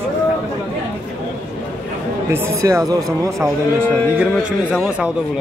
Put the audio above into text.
23,000 somon savdo мешавад. 23 ming somon savdo bo'ladi.